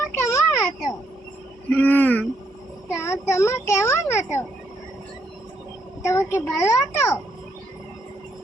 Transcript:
কেমন আছো? হুম। তোমার কেমন আছো? তোমার কি ভালো আছো?